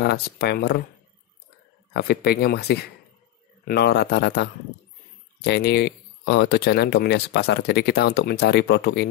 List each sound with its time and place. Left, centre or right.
0.0 s speech: left
2.0 s speech: left